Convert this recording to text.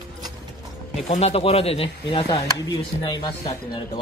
で、こんなところでね、皆さん指失いましたってなると。